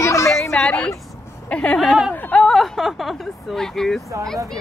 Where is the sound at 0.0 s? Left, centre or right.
Left.